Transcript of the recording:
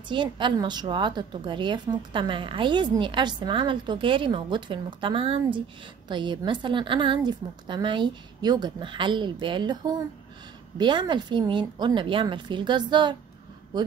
المشروعات التجارية في مجتمعي. عايزني أرسم عمل تجاري موجود في المجتمع عندي. طيب مثلا أنا عندي في مجتمعي يوجد محل لبيع اللحوم، بيعمل فيه مين؟ قلنا بيعمل فيه الجزار.